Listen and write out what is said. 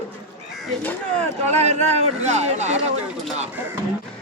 என்ன 900 ரூபா.